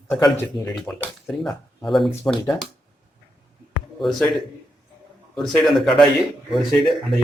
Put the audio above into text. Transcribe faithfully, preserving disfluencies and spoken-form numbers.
தக்காளி சட்னி ரெடி பண்ணிட்டேன். சரிங்களா? நல்லா மிக்ஸ் பண்ணிட்டேன். ஒரு சைடு ஒரு சைடு அந்த கடாயி, ஒரு சைடு அந்த.